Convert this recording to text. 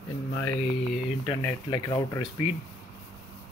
In my internet, like router speed.